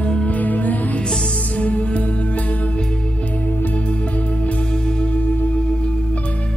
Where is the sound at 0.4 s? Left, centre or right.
Left.